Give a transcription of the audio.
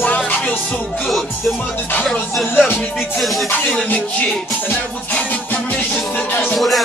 I feel so good. Them other girls, they love me because they feeling the kid. And I will give you permission to do whatever.